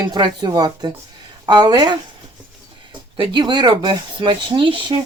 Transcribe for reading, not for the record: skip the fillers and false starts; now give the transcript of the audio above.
Працювати. Але тоді вироби смачніші.